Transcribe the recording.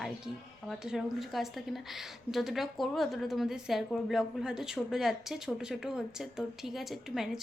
আর কি, আমার তো সেরকম কিছু কাজ থাকে না, যতটা করবো ততটা তোমাদের শেয়ার করবো। ব্লগগুলো হয়তো ছোটো যাচ্ছে, ছোটো ছোটো হচ্ছে, তো ঠিক আছে, একটু ম্যানেজ।